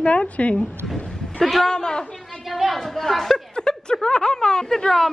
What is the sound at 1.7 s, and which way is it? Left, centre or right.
Speech, left.